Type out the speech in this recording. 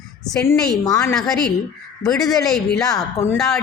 சென்னை மாநகரில் விடுதலை விழா.